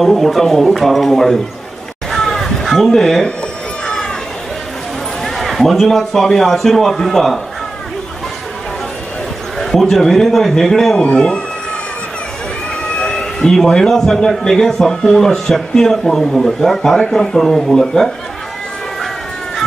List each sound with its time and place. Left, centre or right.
0.0 s a man's voice: centre
2.0 s a sound: centre
5.2 s a man's voice: centre
9.6 s a man's voice: centre
11.1 s speech: left
12.9 s a sound: centre
13.7 s a man's voice: centre